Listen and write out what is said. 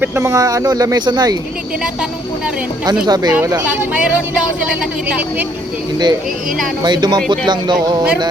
Na mga ano, lamesa, Nay. Hindi, tinatanong ko na rin. Kasi Ano sabi? Wala. Pag mayroon daw sila nakita. Hindi. Inano, May dumampot lang no Mayroon. Na.